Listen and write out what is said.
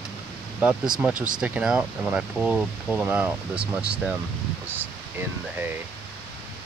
About this much was sticking out, and when I pulled them out, this much stem was in the hay.